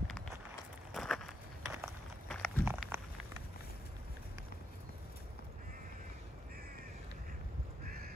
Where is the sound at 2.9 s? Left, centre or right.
Centre.